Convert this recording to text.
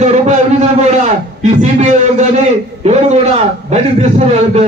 రూపాయి అవినీతిని కూడా ఈ సిబిఐ కానీ ఎవరు కూడా బయటకు తీసుకున్నారు.